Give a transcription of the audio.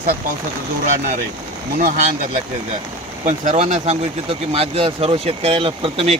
पावसाचा जोर राहणार आहे, म्हणून हा अंदाज लक्षात घ्या. पण सर्वांना सांगू इच्छितो की माझं सर्व शेतकऱ्याला प्रथम एक.